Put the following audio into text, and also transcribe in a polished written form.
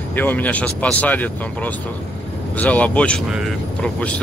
И он меня сейчас посадит, он просто взял обочину и пропустил.